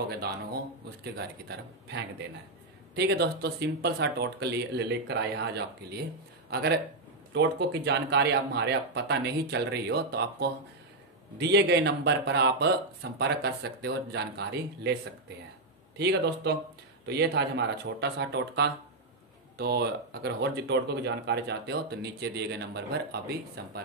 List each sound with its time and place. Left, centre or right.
1.1 s speech: right